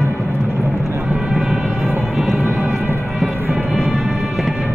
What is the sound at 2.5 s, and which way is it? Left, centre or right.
Music, right.